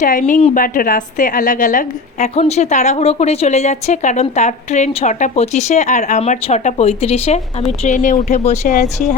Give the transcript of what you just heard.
Timing, but রাস্তে আলাগ আলাগ। এখন সে তাড়াহুড়ো করে চলে যাচ্ছে, কারণ তার ট্রেন 6টা 25-এ আর আমার 6টা 35-এ। আমি ট্রেনে উঠে বসে আছি।